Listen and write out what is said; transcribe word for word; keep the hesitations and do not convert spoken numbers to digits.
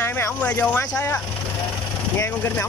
Hai mấy ổng vô máy sấy á. Nghe con kinh mấy ổng.